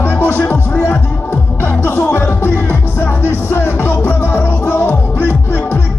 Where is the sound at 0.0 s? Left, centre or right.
Left.